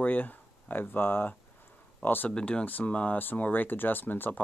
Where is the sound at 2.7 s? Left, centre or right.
Left.